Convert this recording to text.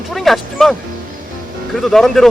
줄인 게 아쉽지만 그래도 나름대로.